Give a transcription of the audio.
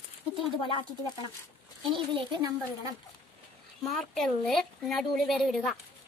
എന്നിട്ട് ഇതുപോലെ ആക്കിയിട്ട് വെക്കണം. ഇനി ഇതിലേക്ക് നമ്പർ ഇടണം. മാർക്കറിൽ നടുവിൽ വരെ ഇടുക.